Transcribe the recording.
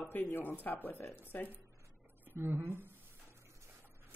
Jalapeno on top with it. See? Mm-hmm.